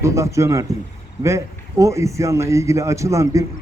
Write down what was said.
Abdullah Cömert'in ve o isyanla ilgili açılan bir